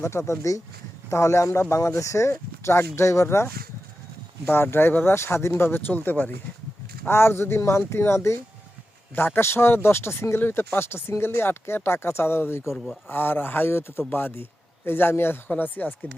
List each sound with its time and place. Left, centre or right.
0.0 s speech: left
7.1 s speech: left
9.1 s speech: left
12.7 s speech: centre
13.1 s speech: left